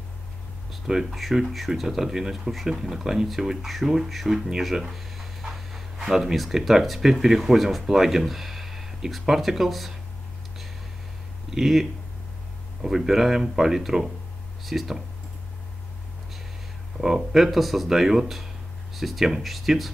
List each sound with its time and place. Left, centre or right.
0.9 s speech: centre
1.3 s speech: centre
11.5 s speech: centre
17.0 s speech: centre